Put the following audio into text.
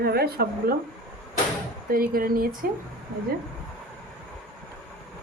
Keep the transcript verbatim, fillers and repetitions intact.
এভাবে সবগুলো তৈরি করে নিয়েছি, এই যে।